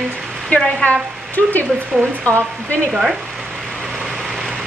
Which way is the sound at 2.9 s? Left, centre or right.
Centre.